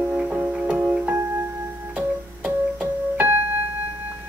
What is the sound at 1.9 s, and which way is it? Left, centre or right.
Keyboard, right.